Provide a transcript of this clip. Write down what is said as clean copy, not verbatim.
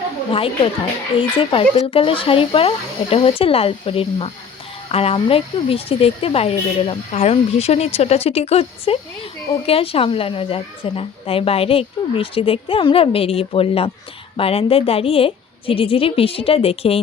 ভাই কোথায়? এই যে পার্পল কালার শাড়ি পরা, এটা হচ্ছে লালপরীর মা। আর আমরা একটু বৃষ্টি দেখতে বাইরে বেরোলাম, কারণ ভীষণই ছোটাছুটি করছে, ওকে আর সামলানো যাচ্ছে না। তাই বাইরে একটু বৃষ্টি দেখতে আমরা বেরিয়ে পড়লাম। বারান্দায় দাঁড়িয়ে ঝিরিঝিরি বৃষ্টিটা দেখেই।